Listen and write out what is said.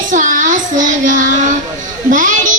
శ్వాసగా బడి.